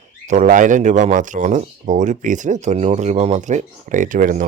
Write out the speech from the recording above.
900 രൂപ മാത്രമാണ്. അപ്പോൾ ഒരു പീസിന് 90 രൂപ മാത്രമേ റേറ്റ് വരുന്നുള്ളൂ.